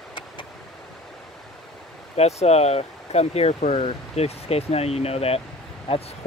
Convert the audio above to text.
That's come here for, just in case none of you know that, that's